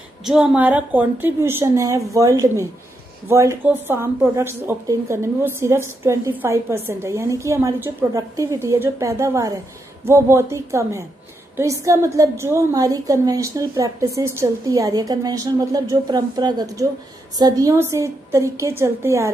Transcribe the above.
जो हमारा कंट्रीब्यूशन है वर्ल्ड में, वर्ल्ड को farm products obtain करने में, वो सिर्फ 25% है, यानी कि हमारी जो प्रोडक्टिविटी है, जो पैदावार है, वो बहुत ही कम है। तो इसका मतलब जो हमारी कन्वेंशनल प्रैक्टिसेस चलती आ रही है, कन्वेंशनल मतलब जो परंपरागत, जो सदियों से तरीके चलते आ रहे।